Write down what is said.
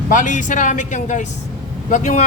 Bali, ceramic yan guys. Huwag nyo nga.